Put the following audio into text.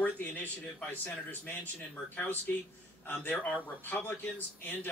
The initiative by Senators Manchin and Murkowski. There are Republicans and